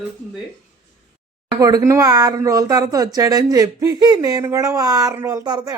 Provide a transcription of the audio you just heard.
జరుగుతుంది. నా కొడుకుని వారం రోజుల తర్వాత వచ్చాడని చెప్పి నేను కూడా వారం రోజుల తర్వాత.